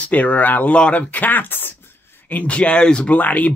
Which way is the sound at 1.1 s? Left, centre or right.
Left.